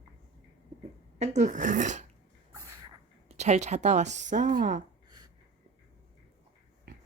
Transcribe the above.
아이고. 잘 자다 왔어?